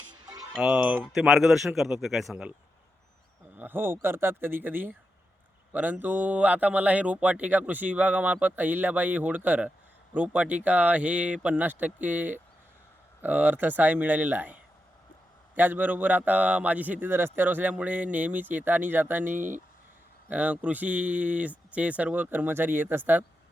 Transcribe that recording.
ते मार्गदर्शन करतात का, काय सांगाल? हो, करतात कधी कधी. परंतु आता मला हे रोपवाटिका कृषी विभागामार्फत अहिल्याबाई होळकर रोपवाटिका हे 50% अर्थसहाय्य मिळालेलं आहे. त्याचबरोबर आता माझी शेती जर रस्त्यावर असल्यामुळे नेहमीच येताना जाताना कृषीचे सर्व कर्मचारी येत असतात.